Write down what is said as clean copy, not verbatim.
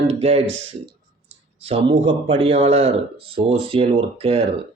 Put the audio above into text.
Guides. சமூக பணியாளர், social worker.